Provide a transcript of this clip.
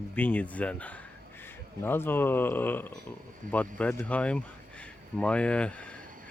Бінідзен. Назва Бад Бедгайм має.